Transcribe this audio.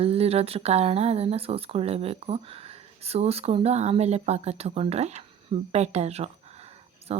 ಅಲ್ಲಿರೋದ್ರ ಕಾರಣ ಅದನ್ನು ಸೋಸ್ಕೊಳ್ಳೇಬೇಕು. ಸೋಸ್ಕೊಂಡು ಆಮೇಲೆ ಪಾಕ ತೊಗೊಂಡ್ರೆ ಬೆಟರು. ಸೊ.